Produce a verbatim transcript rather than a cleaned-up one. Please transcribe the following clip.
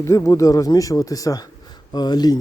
Сюди буде розміщуватися е, лінія.